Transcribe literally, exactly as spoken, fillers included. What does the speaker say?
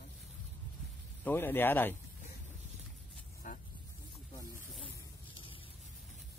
Tối lại đẻ đầy. Hả?